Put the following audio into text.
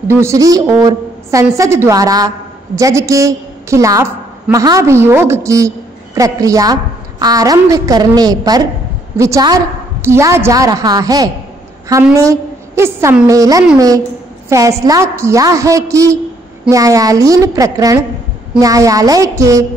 दूसरी ओर संसद द्वारा जज के खिलाफ महाभियोग की प्रक्रिया आरंभ करने पर विचार किया जा रहा है। हमने इस सम्मेलन में फैसला किया है कि न्यायालयीन प्रकरण न्यायालय के